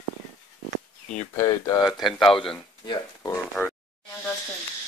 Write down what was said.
You paid 10,000 for her. I understand.